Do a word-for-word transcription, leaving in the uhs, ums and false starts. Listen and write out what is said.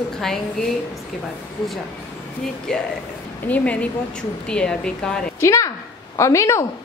तो खाएंगे, उसके बाद पूजा। ये क्या है? ये मेहंदी बहुत छूटती है यार, बेकार है। चीना और मीनू।